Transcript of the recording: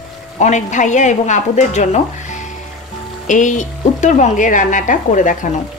অনেক ভাইয়া এবং আপুদের জন্য এই উত্তরবঙ্গের রান্নাটা করে দেখানো।